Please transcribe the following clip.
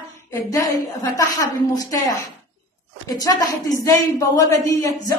فتحها بالمفتاح. اتفتحت إزاي البوابة ديت؟